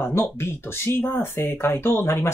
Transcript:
番の B と C が正解となりました。